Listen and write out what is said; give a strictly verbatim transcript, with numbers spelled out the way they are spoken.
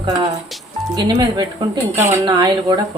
ఒక గిన్నె మీద పెట్టుకుంటే ఇంకా ఉన్న ఆయిల్ కూడా.